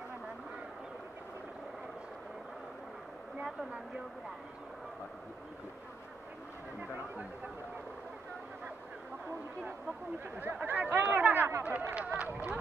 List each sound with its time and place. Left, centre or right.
10.4 s speech: right
11.6 s speech: right